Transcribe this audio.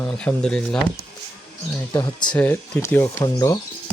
আলহামদুলিল্লাহ, এটা হচ্ছে তৃতীয় খণ্ড।